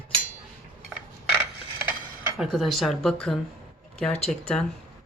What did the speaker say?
Arkadaşlar bakın, gerçekten.